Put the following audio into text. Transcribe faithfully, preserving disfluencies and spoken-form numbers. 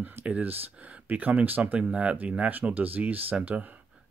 It is becoming something that the National Disease Center,